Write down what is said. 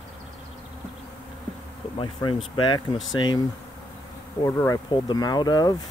Put my frames back in the same order I pulled them out of.